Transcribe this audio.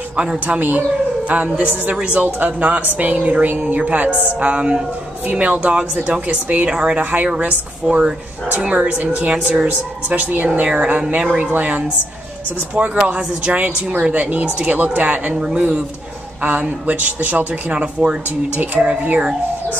On her tummy. This is the result of not spaying and neutering your pets. Female dogs that don't get spayed are at a higher risk for tumors and cancers, especially in their mammary glands. So this poor girl has this giant tumor that needs to get looked at and removed, which the shelter cannot afford to take care of here.